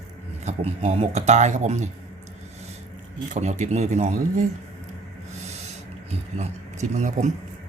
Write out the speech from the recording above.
ครับผมห่อหมกกระต่ายครับผมนี่ ข้าวเหนียวติดมือพี่น้องเอ้ย นี่พี่น้องชิมมึงครับผม